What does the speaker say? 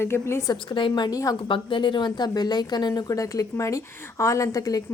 Please subscribe ಮಾಡಿ ಹಾಗೂ ಪಕ್ಕದಲ್ಲಿರುವಂಥ ಬೆಲ್ಲೈಕನನ್ನು ಕೂಡ ಕ್ಲಿಕ್ ಮಾಡಿ, ಆಲ್ ಅಂತ ಕ್ಲಿಕ್.